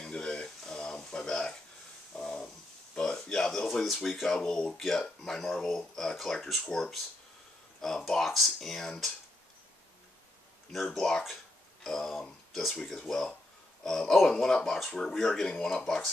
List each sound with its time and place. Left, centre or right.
0.0 s a sound: centre
3.8 s speech: centre
8.1 s speech: centre
10.9 s speech: centre